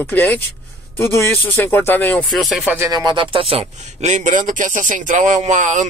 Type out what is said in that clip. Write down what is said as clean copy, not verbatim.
Do cliente. Tudo isso sem cortar nenhum fio, sem fazer nenhuma adaptação. Lembrando que essa central é uma